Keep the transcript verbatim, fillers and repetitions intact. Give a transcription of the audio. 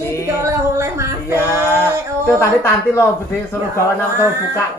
Ini oleh-oleh, Mas. Iya. Oh. Itu tadi Tanti loh suruh Ya bawa waktu buka.